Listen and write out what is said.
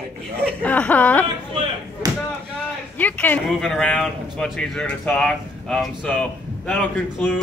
Uh-huh. You can. Moving around, it's much easier to talk. So that'll conclude.